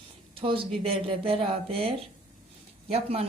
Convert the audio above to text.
Toz biberle beraber yapmanız.